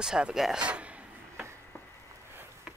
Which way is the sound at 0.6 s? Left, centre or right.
Centre.